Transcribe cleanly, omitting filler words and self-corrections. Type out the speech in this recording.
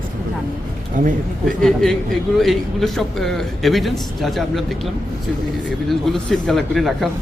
আমি এইগুলো সব এভিডেন্স, যা যা আমরা দেখলাম, এভিডেন্সগুলো সিলগালা করে রাখা।